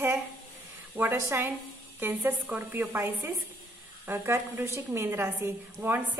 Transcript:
है water sign Cancer, Scorpio, Pisces, कर्क, वृश्चिक, मीन राशि। वांड्स।